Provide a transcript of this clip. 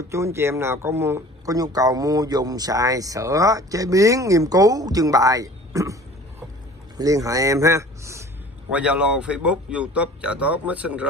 Chú anh chị em nào có nhu cầu mua dùng xài sửa chế biến nghiên cứu trưng bày liên hệ em ha, qua Zalo, Facebook, YouTube, Chợ Tốt, Messenger.